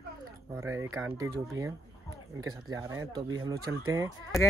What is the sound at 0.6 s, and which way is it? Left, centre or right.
Speech, centre.